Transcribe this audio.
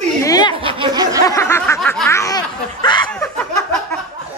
Iya.